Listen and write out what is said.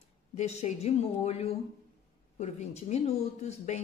Deixei de molho por 20 minutos, bem.